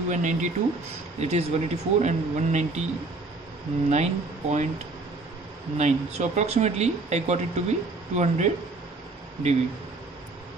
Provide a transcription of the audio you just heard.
And 92, it is 184 and 199.9. So approximately I got it to be 200 dB.